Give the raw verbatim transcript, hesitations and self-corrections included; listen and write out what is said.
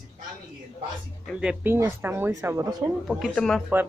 El de piña está muy sabroso, un poquito más fuerte.